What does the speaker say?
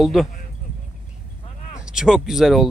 Oldu. Çok güzel oldu.